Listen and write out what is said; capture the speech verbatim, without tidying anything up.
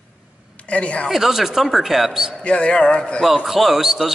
Anyhow. Hey, those are thumper caps. Yeah, they are, aren't they? Well, close. Those